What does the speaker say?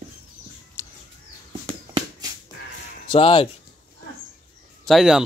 4 run.